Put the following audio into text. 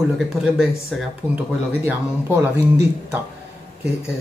Che potrebbe essere appunto quello, vediamo un po' la vendetta che